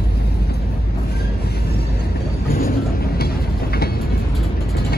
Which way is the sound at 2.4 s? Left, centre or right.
Left.